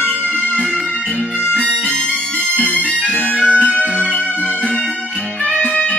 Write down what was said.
(no speech)